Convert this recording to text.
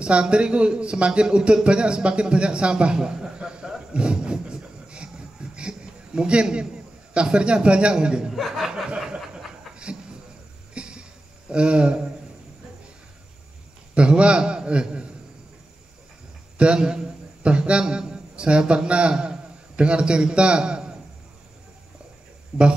Santri ku semakin udut banyak, semakin banyak sampah, Pak. Mungkin kafirnya banyak mungkin. Bahwa dan bahkan saya pernah dengar cerita Mbah.